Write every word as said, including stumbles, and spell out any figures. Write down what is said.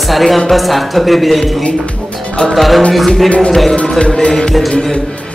ସାରେଗାମାପା ସାର୍ଥକରେ ବି ଯାଇଥିଲି ଆଉ ତରଙ୍ଗ ମ୍ୟୁଜିକ୍ରେ ବି ମୁଁ ଯାଇଥିଲି ଥରେ ଗୋଟେ ହେଇଥିଲା ଜୁନିୟର।